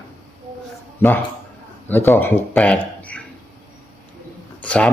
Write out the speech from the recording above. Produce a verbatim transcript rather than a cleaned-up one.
เนาะแล้วก็หกแปด สาม